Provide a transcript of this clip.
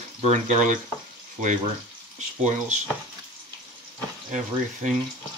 Burnt garlic flavor spoils everything.